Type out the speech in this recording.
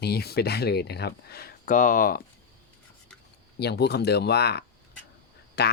นี้ไปได้เลยนะครับ ก็ ยังพูดคำเดิมว่า